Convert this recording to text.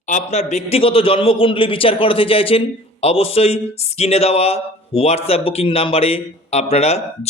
আপনার ব্যক্তিগত জন্মকুণ্ডলী বিচার করাতে চাইছেন, অবশ্যই স্ক্রিনে দেওয়া হোয়াটসঅ্যাপ বুকিং নাম্বারে আপনারা।